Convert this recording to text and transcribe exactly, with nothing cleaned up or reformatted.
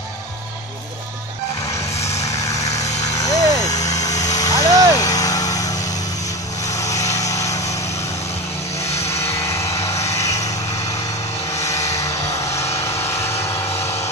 เฮ้ ไปเลย